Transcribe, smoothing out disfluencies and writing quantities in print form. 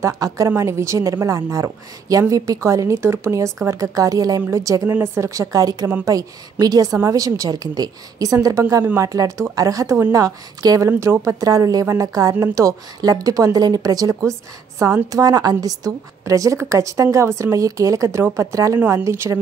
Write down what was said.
అక్కరమాని విజయ నిర్మల అన్నారు. MVP colony తూర్పు నియోజకవర్గ కార్యాలయంలో జగనన్న సురక్ష కార్యక్రమంపై మీడియా సమావేశం జరిగింది. ఈ సందర్భంగా ఆమె మాట్లాడుతూ అర్హత ఉన్నా కేవలం ధ్రువపత్రాలు లేవన్న కారణంతో లబ్ధి పొందలేని ప్రజలకు సాంత్వన అందిస్తూ ప్రజలకు ఖచ్చితంగా అవసరమయ్యే కీలక ధ్రువపత్రాలను అందించడం.